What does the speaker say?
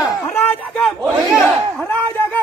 அராஜகம், அராஜகம்.